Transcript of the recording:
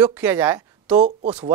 किया जाए तो उस।